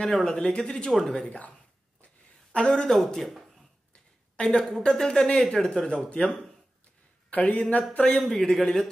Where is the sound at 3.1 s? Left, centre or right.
Centre.